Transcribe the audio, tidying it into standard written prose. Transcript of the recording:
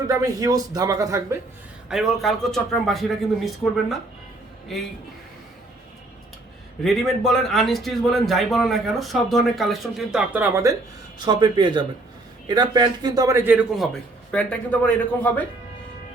দামে হিউজ ধামাকা থাকবে। আমি বলবো কালকে চট্টগ্রামবাসীরা কিন্তু মিস করবেন না। এই রেডিমেড বলেন, আনস্টিচ বলেন, যাই বলেন না কেন, সব ধরনের কালেকশন কিন্তু আপনারা আমাদের শপে পেয়ে যাবেন। এটা প্যান্ট কিন্তু আবার এই যে এরকম হবে, প্যান্টটা কিন্তু আবার এরকম হবে।